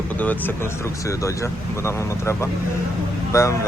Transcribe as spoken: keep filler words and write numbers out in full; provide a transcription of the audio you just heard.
Подивитися конструкцію Доджа, бо нам воно треба. B M W.